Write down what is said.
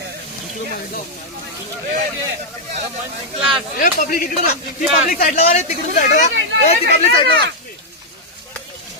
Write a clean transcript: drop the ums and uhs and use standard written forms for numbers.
Public इकडे ना, ती पब्लिक साईडला वा रे, तिकडून साईडला, ती पब्लिक साईडला.